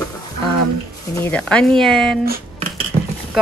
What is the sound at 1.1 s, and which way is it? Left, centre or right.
Speech, centre.